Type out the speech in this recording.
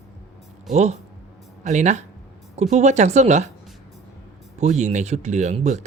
โอ้ อะไรนะ คุณพูดว่าจางเซิ่งเหรอ ผู้หญิงในชุดเหลืองเบิก